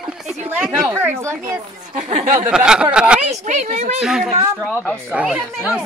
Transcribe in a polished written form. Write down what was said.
If you lack the courage, let me assist you. No, the best part about this cake is it smells like strawberries. Wait a minute.